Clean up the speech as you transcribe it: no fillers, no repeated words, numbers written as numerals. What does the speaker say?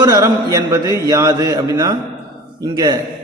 அறம் என்பது யாது அப்படின்னா இங்கே